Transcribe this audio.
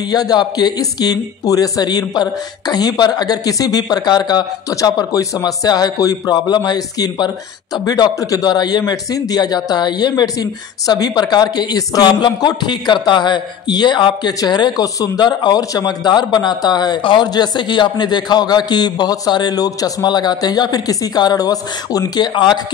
यदि आपके स्किन पूरे शरीर पर कहीं पर अगर किसी भी प्रकार का त्वचा पर कोई समस्या है, कोई प्रॉब्लम है स्किन पर, तब भी डॉक्टर के द्वारा ये मेडिसिन दिया जाता है। ये मेडिसिन सभी प्रकार के इस प्रॉब्लम को ठीक करता है। ये आपके चेहरे को सुंदर और चमकदार बनाता है। और जैसे कि आपने देखा होगा कि बहुत सारे लोग चश्मा लगाते हैं या फिर किसी कारणवश उनके आँख।